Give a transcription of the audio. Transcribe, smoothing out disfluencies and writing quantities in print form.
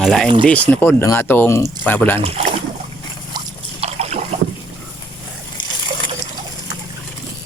Lain dish na pod ang atong panapulan.